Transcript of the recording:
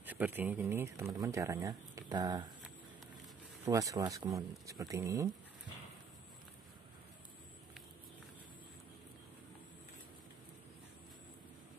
Seperti ini teman-teman caranya, kita ruas-ruas kemudian seperti ini.